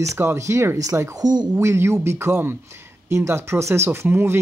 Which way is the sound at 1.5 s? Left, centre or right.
Right.